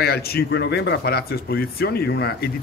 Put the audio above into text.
Al 5 novembre a Palazzo Esposizioni in una edizione.